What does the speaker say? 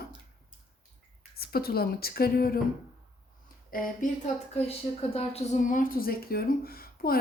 Spatulamı çıkarıyorum. Bir tatlı kaşığı kadar tuzum var. Tuz ekliyorum. Bu